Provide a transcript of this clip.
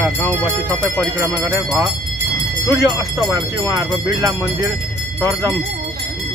गाउँ बस्ती सबै परिक्रमा गरेर घर सूर्य अस्त भएपछि उहाँहरूको बिरला मन्दिर सरजम।